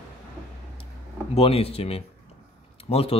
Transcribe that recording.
Buonissimi, molto.